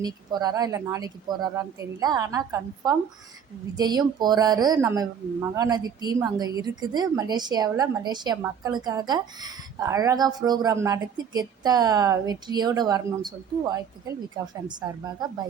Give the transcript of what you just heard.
இன்னைக்கு போகிறாரா இல்லை நாளைக்கு போகிறாரான்னு தெரியல. ஆனால் கன்ஃபார்ம் விஜயும் போகிறாரு. நம்ம மகாநதி டீம் அங்கே இருக்குது மலேசியாவில். மலேசியா மக்களுக்காக அழகாக ப்ரோக்ராம் நடத்தி கெத்தாக வெற்றியோடு வரணும்னு சொல்லிட்டு வாழ்த்துக்கள் விகா ஃபேன்ஸ் சார்பாக. பை.